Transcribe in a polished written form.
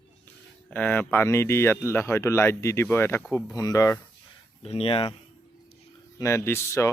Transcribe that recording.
পানী দি ইয়াত হয়তো লাইট দি দিব। এটা খুব সুন্দৰ ধুনীয়া মানে দৃশ্য।